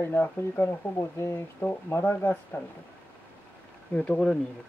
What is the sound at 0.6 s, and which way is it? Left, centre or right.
Speech, left.